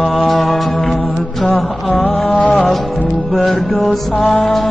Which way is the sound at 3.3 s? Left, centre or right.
Centre.